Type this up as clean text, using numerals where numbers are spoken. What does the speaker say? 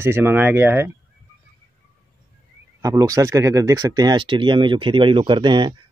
से मंगाया गया है। आप लोग सर्च करके अगर देख सकते हैं, ऑस्ट्रेलिया में जो खेती बाड़ी लोग करते हैं।